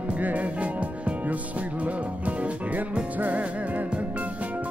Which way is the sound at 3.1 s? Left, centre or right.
Right.